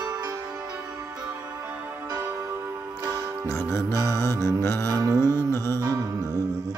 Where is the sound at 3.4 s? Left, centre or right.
Left.